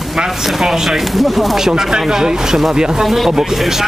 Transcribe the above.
Matce Bożej. Ksiądz Andrzej przemawia obok.